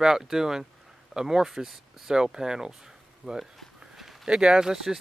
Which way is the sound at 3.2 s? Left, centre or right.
Right.